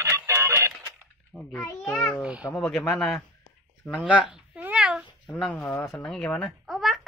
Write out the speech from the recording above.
Oh gitu. Kamu bagaimana? Seneng nggak? Senang. Seneng. Oh, senangnya gimana? Oh.